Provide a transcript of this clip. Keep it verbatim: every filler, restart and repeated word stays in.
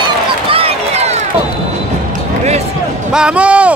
¡Vamos!